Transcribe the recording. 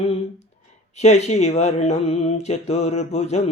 శశివర్ణం చతుర్భుజం.